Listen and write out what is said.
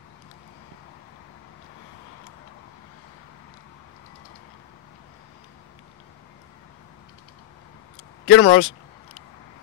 Get him, Rose.